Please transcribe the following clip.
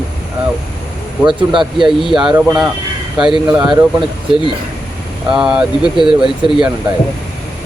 കുഴച്ചുണ്ടാക്കിയ ഈ ആരോപണ കാര്യങ്ങൾ, ആരോപണ ചെളി ദിവ്യക്കെതിരെ വലിച്ചെറിയുകയാണ് ഉണ്ടായത്.